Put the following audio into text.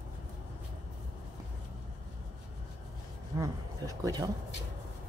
Feels good, huh?